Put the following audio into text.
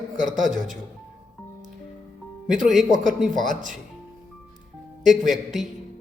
કરતા જજો. મિત્રો, એક વખતની વાત છે. એક વ્યક્તિ.